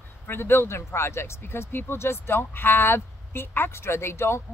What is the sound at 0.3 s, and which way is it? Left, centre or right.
Speech, left.